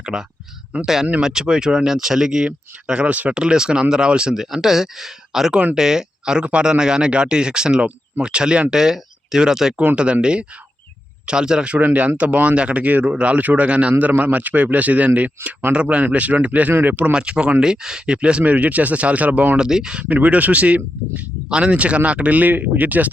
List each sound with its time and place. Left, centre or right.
0.0 s a sound: centre
0.7 s speech: right
1.2 s speech: centre
9.7 s speech: right
11.8 s speech: right
17.1 s speech: centre
19.5 s speech: centre
20.0 s speech: right